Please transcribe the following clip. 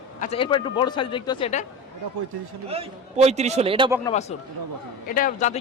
আচ্ছা, এরপর একটু বড় সাইজ দেখতে পাচ্ছি, এটা? এটা 35 হলে। 35 হলে। এটা বকনা বাছুর। এটা যাতে।